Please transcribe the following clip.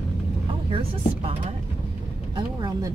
Oh, here's a spot. Oh, we're on the